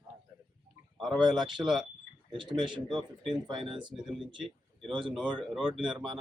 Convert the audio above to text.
60 లక్షల ఎస్టిమేషన్తో 15th finance నిధుల నుంచి ఈరోజు రోడ్డు నిర్మాణం.